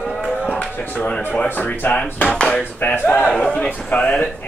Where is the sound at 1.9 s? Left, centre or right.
Left.